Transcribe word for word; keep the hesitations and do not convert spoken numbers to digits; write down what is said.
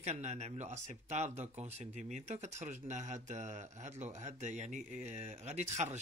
كنعملوا aceptar de consentimiento، كتخرج لنا هاد هاد هاد يعني آه، غادي تخرج.